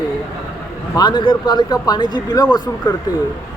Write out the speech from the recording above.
महानगरपालिका पाण्याची बिलं वसूल करते.